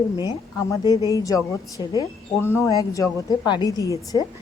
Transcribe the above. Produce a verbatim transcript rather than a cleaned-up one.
মেয়ে আমাদের এই জগৎ ছেড়ে অন্য এক জগতে পাড়ি দিয়েছে।